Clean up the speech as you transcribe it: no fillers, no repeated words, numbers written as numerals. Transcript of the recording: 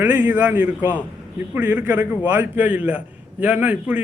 விலகி தான் இருக்கும். இப்படி இருக்கிறதுக்கு வாய்ப்பே இல்லை. ஏன்னா இப்படி.